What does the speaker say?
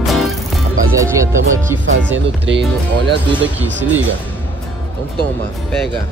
Rapaziadinha, tamo aqui fazendo treino. Olha a Duda aqui, se liga. Então toma, pega.